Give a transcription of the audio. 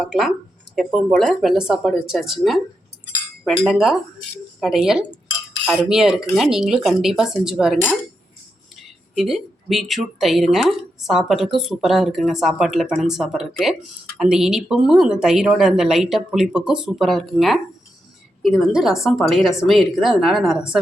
பார்க்கலாம். எப்பவும் போல் வெள்ளை சாப்பாடு வச்சாச்சுங்க. வெண்டங்காய் கடையல் அருமையாக இருக்குங்க. நீங்களும் கண்டிப்பாக செஞ்சு பாருங்கள். இது பீட்ரூட் தயிருங்க. சாப்பிட்றதுக்கு சூப்பராக இருக்குங்க. சாப்பாட்டில் பிணைஞ்சு சாப்பிட்றதுக்கு அந்த இனிப்பும் அந்த தயிரோட அந்த லைட்டாக புளிப்புக்கும் சூப்பராக இருக்குங்க. இது வந்து ரசம், பழைய ரசமே இருக்குது. அதனால் நான் ரசம்.